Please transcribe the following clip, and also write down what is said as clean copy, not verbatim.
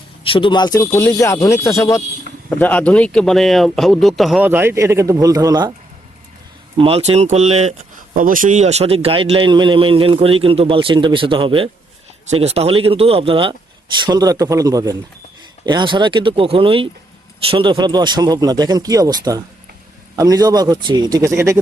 শুধু মালচিং করলেই যে আধুনিক চাষাবাদ, আধুনিক মানে উদ্যোক্তা হওয়া যায়, এটা কিন্তু ভুল ধারণা। মালচিং করলে অবশ্যই সঠিক গাইডলাইন মেনে মেনটেন করেই কিন্তু মালচিংটা বিছাতে হবে, ঠিক আছে? তাহলেই কিন্তু আপনারা সুন্দর একটা ফলন পাবেন। এহা ছাড়া কিন্তু কখনোই সুন্দর ফলন পাওয়া সম্ভব না। দেখেন কি অবস্থা, আমি নিজে অবাক হচ্ছি, ঠিক আছে? এটা।